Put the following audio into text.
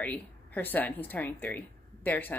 Her son, he's turning 3. Their son.